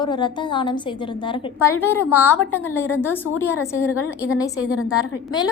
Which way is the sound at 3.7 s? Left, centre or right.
Left.